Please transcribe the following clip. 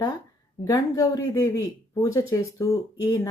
గణగౌరీదేవి పూజ చేస్తూ ఈ